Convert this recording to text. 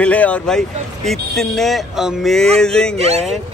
मिले और भाई इतने अमेजिंग है।